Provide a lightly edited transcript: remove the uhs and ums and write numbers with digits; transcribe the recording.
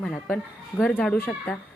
म्हणा, पण घर झाडू शकता.